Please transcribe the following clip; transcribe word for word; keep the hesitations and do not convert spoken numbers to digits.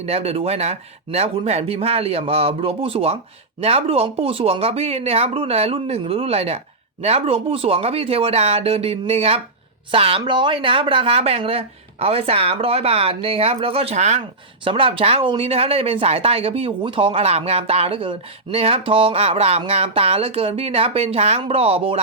นะครับเดี๋ยวดูให้นะนะครับขุนแผนพิมพ์ห้าเหลี่ยมเอ่อหลวงปู่สวงนะครับหลวงปู่สวงครับพี่นะครับรุ่นอะไรรุ่นหนึ่งหรือรุ่นอะไรเนี่ยนะครับหลวงปู่สวงครับพี่เทวดาเดินดินนี่ครับสามร้อยนะราคาแบ่งเลย เอาไปสามร้อยบาทนะครับแล้วก็ช้างสำหรับช้างองค์นี้นะครับน่าจะเป็นสายใต้ครับพี่หูทองอลามงามตาเหลือเกินนะครับทองอลามงามตาเหลือเกินพี่นะเป็นช้างบรอโบราณ